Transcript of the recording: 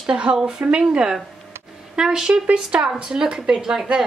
The whole flamingo. Now it should be starting to look a bit like this.